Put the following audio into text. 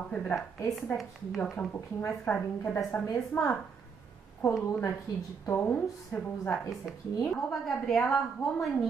Pálpebra esse daqui, ó, que é um pouquinho mais clarinho, que é dessa mesma coluna aqui de tons. Eu vou usar esse aqui. Arroba Gabriela Romani.